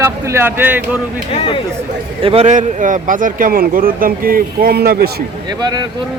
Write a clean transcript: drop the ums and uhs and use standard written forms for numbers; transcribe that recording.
গাবতলী হাটে গরু বিক্রি করতেছি। এবারের বাজার কেমন? গরুর দাম কি কম না বেশি? এবারে গরুর